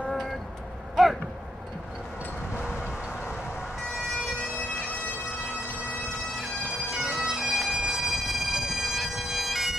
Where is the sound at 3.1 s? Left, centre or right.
Left.